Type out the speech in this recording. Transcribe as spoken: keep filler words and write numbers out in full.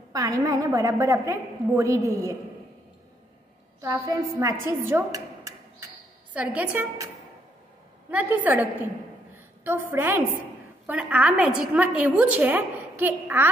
પાણીમાં એને બરાબર આપણે બોરી દઈએ. તો આ ફ્રેન્ડ્સ, માચીસ જો સળગે છે? નથી સળગતી. તો ફ્રેન્ડ્સ, પણ આ મેજિકમાં એવું છે કે આ